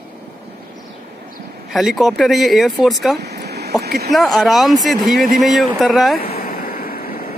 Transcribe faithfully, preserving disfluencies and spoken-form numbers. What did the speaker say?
Helicopter है ये air force का, और कितना आराम से धीमे धीमे ये उतर रहा है।